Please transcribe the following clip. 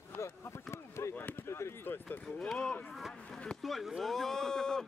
Два, три, четыре. Стой, стой. О! Стой, ну подожди, он только там.